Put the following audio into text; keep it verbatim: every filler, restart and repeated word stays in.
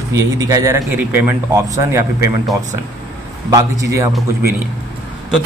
यही दिखाया जा रहा है कि रिपेमेंट ऑप्शन या फिर पेमेंट ऑप्शन, बाकी चीज़ें यहाँ पर कुछ भी नहीं है। तो।